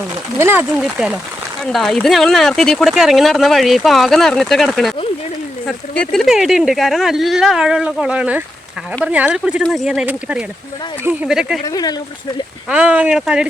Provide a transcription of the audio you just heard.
ഇവനാദ്യം കിട്ടിയാലോ? കണ്ടാ, ഇത് ഞങ്ങൾ നേരത്തെ ഇതിൽ കൂടെ ഇറങ്ങി നടന്ന വഴി ഇപ്പൊ ആകെ നിറഞ്ഞിട്ട് കിടക്കണേ. സത്യത്തിൽ പേടിയുണ്ട്, കാരണം നല്ല ആഴമുള്ള കുളമാണ്. ആകെ പറഞ്ഞു ഞാനൊരു കുളിച്ചിട്ടൊന്നും ചെയ്യാന്നാലും എനിക്ക് പറയണം. ഇവരൊക്കെ ആ വീണ തലയടി.